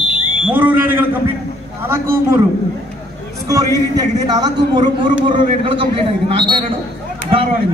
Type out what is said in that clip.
3 ರೇಡ್ಗಳು complete. 4-3 score ಈ ರೀತಿಯಾಗಿದೆ. 4-3, 3-3 ರೇಡ್ಗಳು complete ಆಗಿದೆ. 4-2 ಧಾರವಾಡ.